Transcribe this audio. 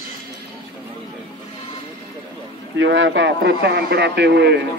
युवाओं का प्रोत्साहन बढ़ाते हुए।